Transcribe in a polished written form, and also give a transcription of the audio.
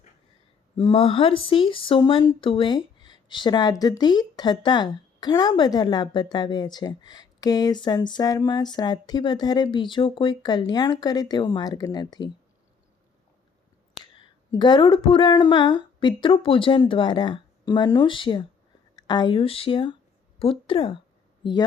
મહર્ષિ સુમંતુએ શ્રાદ્ધથી થતા ઘણા બધા લાભ બતાવ્યા છે કે સંસારમાં શ્રાદ્ધથી વધારે બીજો કોઈ કલ્યાણ કરે તેવો માર્ગ નથી. ગરુડ પુરાણમાં પિતૃપૂજન દ્વારા મનુષ્ય આયુષ્ય, પુત્ર,